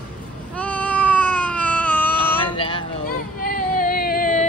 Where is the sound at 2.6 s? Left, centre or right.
Centre.